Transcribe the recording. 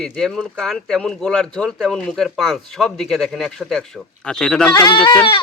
যেমন কান তেমন গোলার ঝোল, তেমন মুখের পাঁচ, সব দিকে দেখেন 100-তে 100। আচ্ছা, এটা দাম কেমন যাচ্ছেন?